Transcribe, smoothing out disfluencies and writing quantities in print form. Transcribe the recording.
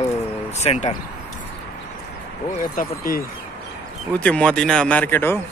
Centre हो। यतापट्टि ऊ त्यो मदिना मार्केट हो।